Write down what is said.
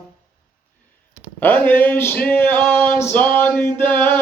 Her işi asan.